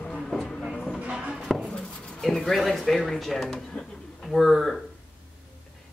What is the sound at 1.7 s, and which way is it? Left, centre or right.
Cutlery, left.